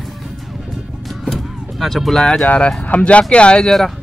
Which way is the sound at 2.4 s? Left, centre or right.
Left.